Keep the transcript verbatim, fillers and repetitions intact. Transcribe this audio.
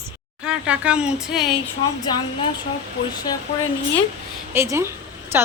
টাকা মুছে এই সব জানলা সব পরিষ্কার করে নিয়ে এই যে।